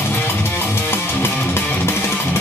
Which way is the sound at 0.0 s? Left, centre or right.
Left.